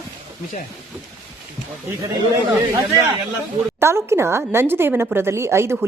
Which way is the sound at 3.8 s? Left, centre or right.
Right.